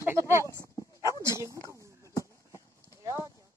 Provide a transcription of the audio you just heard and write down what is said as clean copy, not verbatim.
Ah, on dirait vous quand vous vous bagarrez.